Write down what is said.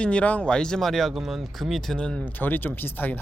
이랑 와이즈 마리아 금은 금이 드는 결이 좀 비슷하긴.